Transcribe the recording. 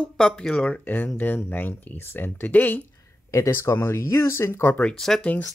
Popular in the 90s, and today it is commonly used in corporate settings.